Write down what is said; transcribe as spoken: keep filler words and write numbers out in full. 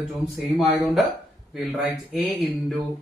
ടൂവും സെയിം ആയതുകൊണ്ട് will write A into.